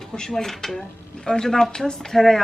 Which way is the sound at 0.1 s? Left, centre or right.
Centre.